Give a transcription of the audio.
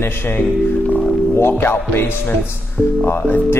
Finishing, walkout basements,